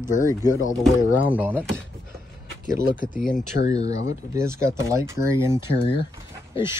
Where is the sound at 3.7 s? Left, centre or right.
Centre.